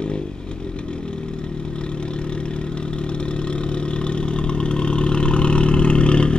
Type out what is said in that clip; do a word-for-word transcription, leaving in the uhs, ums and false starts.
(no speech)